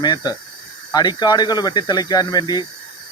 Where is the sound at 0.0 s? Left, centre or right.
Centre.